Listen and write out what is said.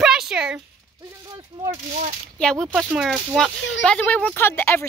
Pressure. We can post more if you want. Yeah, we'll post more if you want. By the way, we're called the Ever.